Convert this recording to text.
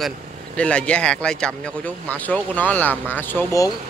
Đây là giá hạt lai trầm nha cô chú. Mã số của nó là mã số 4.